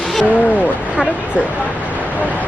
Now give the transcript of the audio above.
오, 타르트.